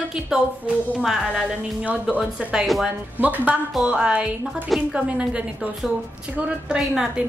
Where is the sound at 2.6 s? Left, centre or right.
Centre.